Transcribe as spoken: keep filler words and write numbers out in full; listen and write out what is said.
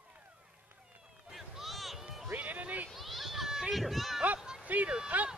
Read it and eat. Cedar, up, Cedar, up.